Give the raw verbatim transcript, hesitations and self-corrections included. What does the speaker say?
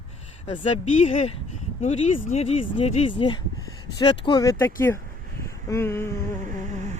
Забіги, ну, різні, різні, різні святкові такі м,